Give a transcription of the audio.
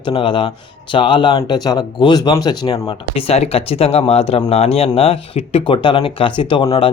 చెప్తున్నా కదా, చాలా అంటే చాలా గూస్ బంప్స్ వచ్చినాయి అనమాట. ఈసారి ఖచ్చితంగా మాత్రం నాని అన్న హిట్ కొట్టాలని కసితో ఉన్నాడు.